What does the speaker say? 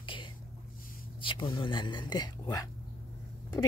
이렇게 집어넣어 놨는데, 와, 뿌리.